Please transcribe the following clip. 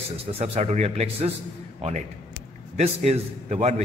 The subsartorial plexus on it. This is the one which